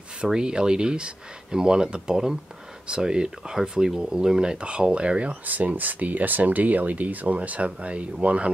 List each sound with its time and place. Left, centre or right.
0.2 s speech: centre
5.4 s speech: right